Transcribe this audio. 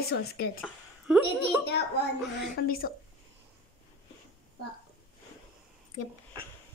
This one's good. Did that one. Let me so. What? Yep.